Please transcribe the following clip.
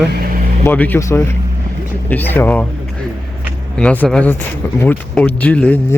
Бобиків своїх. І все. У нас зараз будет отделение.